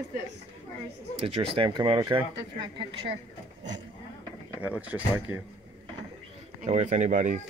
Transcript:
Did your stamp come out okay? That's my picture. That looks just like you. That way if anybody